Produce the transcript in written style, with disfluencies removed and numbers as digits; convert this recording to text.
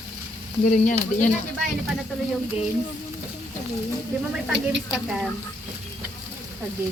Galing niya, di niya na. Di ba, hindi pa natuloy yung games? Di ba may pa-games pa kan? Pa-games.